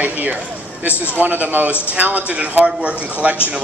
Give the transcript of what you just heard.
Here. This is one of the most talented and hardworking collection of